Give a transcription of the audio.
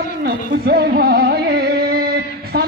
उसो भए।